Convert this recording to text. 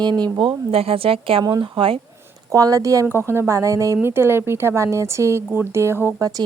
নিব, দেখা যাক কেমন হয়। কলা দিয়ে আমি কখনো বানাই না, এমনি তেলের পিঠা বানিয়েছি, গুড় দিয়ে হোক বা চিনি।